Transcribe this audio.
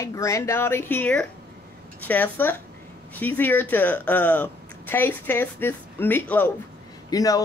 Granddaughter here, Chessa, she's here to taste test this meatloaf. You know,